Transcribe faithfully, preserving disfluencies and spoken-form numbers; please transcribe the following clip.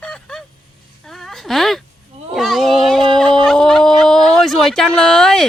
ฮะ โอ้โหสวยจังเลย